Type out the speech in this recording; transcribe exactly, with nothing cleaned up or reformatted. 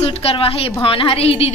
Shoot करवा है भावना रही दीदी।